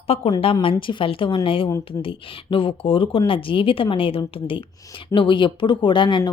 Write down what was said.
తప్పకుండా మంచి ఫలితం అనేది ఉంటుంది. నువ్వు కోరుకున్న జీవితం అనేది ఉంటుంది. నువ్వు ఎప్పుడు కూడా నన్ను.